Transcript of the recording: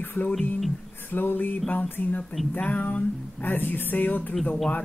Floating, slowly bouncing up and down as you sail through the water.